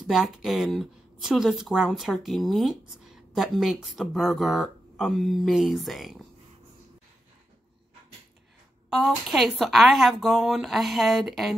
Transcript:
Back in to this ground turkey meat that makes the burger amazing. Okay, so I have gone ahead and